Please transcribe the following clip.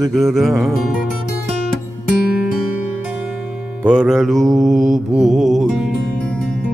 Года. Пора любовь.